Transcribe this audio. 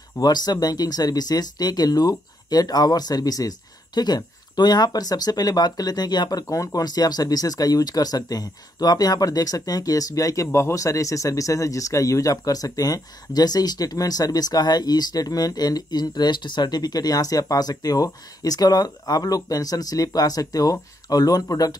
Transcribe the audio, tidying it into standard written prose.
WhatsApp banking services, take a look at our services. ठीक है, तो यहाँ पर सबसे पहले बात कर लेते हैं कि यहाँ पर कौन कौन सी आप सर्विसेज का यूज कर सकते हैं। तो आप यहाँ पर देख सकते हैं कि SBI के बहुत सारे ऐसे सर्विसेज हैं जिसका यूज आप कर सकते हैं। जैसे स्टेटमेंट सर्विस का है, e statement and interest certificate यहाँ से आप पा सकते हो। इसके अलावा आप लोग पेंशन स्लिप पा सकते हो और लोन प्रोडक्ट।